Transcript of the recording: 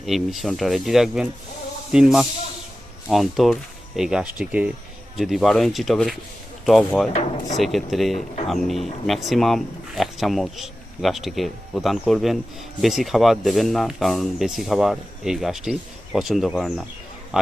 এই মিশ্রণটা রেডি রাখবেন। 3 মাস অন্তর এই গাছটিকে যদি 12 ইঞ্চি টব হয়, সেক্ষেত্রে আপনি ম্যাক্সিমাম 1 চামচ গাছটিকে প্রদান করবেন। বেশি খাবার দেবেন না, কারণ বেশি খাবার এই গাছটি পছন্দ করেন না।